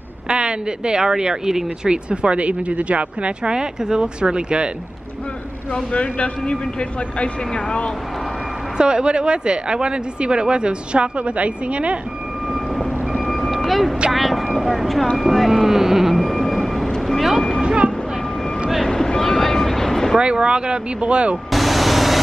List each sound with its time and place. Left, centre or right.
0.3 s speech: right
2.0 s speech: right
5.9 s a man's voice: left
8.7 s speech: right
12.4 s vehicle: centre
15.1 s speech: centre
16.5 s vehicle: centre
18.9 s vehicle: centre
20.2 s speech: right
21.5 s vehicle: centre